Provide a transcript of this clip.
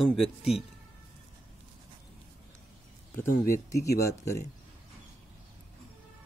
प्रथम व्यक्ति की बात करें।